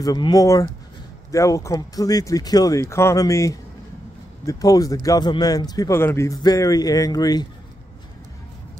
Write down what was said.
Even more. That will completely kill the economy, depose the government. People are going to be very angry.